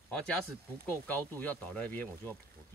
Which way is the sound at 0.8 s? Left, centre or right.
Left.